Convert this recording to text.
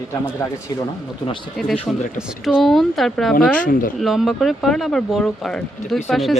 এটা আমাদের আগে ছিল না, নতুন আসছে, খুবই সুন্দর একটা স্টোন, তারপর আবার লম্বা করে পার্ল, আবার বড় পার্ল, দুই পাশে।